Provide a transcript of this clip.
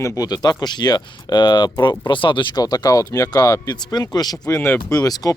Не буде. Також є просадочка отака от м'яка під спинкою, щоб ви не бились.